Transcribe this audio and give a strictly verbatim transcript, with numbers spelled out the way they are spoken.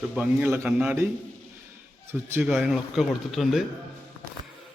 ഒരു ഭംഗിയുള്ള കണ്ണാടി, സ്വിച്ച് കാര്യങ്ങളൊക്കെ കൊടുത്തിട്ടുണ്ട്.